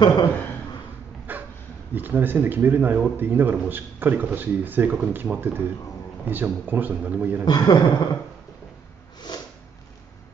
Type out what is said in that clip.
いきなり線で決めるなよって言いながらもしっかり形正確に決まってて、じゃあもうこの人に何も言えない。